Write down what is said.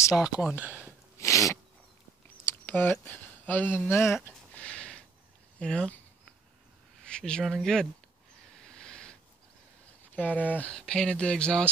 Stock one. But other than that, you know, she's running good. Got painted the exhaust.